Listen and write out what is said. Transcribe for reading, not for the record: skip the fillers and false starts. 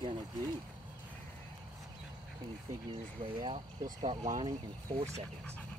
Gonna do? Can he figure his way out? He'll start whining in 4 seconds.